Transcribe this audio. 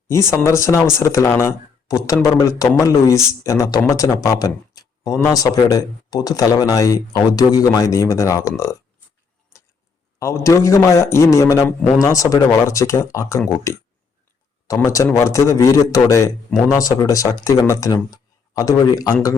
ഈ സന്ദർശനാവസരത്തിലാണ് പുത്തൻപറമ്പിൽ തൊമ്മൻ ലൂയിസ് എന്ന തൊമ്മച്ചൻ അപ്പാപ്പൻ മൂന്നാം സഭയുടെ പൊതുതലവനായി ഔദ്യോഗികമായി നിയമിതനാകുന്നത്. ഔദ്യോഗികമായ ഈ നിയമനം മൂന്നാം സഭയുടെ വളർച്ചയ്ക്ക് ആക്കം കൂട്ടി. തൊമ്മച്ചൻ വർദ്ധിത വീര്യത്തോടെ മൂന്നാം സഭയുടെ ശാക്തീകരണത്തിനും അതുവഴി അംഗ.